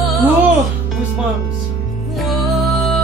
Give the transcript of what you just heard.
Ooh, goosebumps.